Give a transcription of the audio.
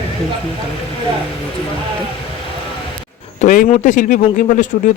সুন্দর সুন্দর কালী ঠাকুর তৈরি রয়েছে এই মুহূর্তে। তো এই মুহূর্তে শিল্পী বঙ্কিম পালের স্টুডিও।